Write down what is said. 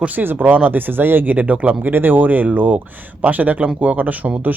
করছি, রওনা দিছি, যাইয়া গেটে ঢুকলাম। গেটে দিয়ে ওরে লোক, পাশে দেখলাম কুয়াকাটা সমুদ্র।